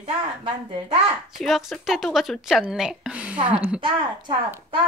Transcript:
만들다. 지우 학습 태도가 좋지 않네. 잡다, 잡다.